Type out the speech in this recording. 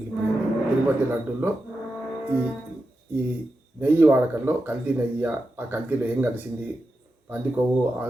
తిరుపతి లడ్డూల్లో ఈ నెయ్యి వాడకంలో కల్తీ నెయ్యి, ఆ కల్తీలో ఏం కలిసింది, పంది కొవ్వు.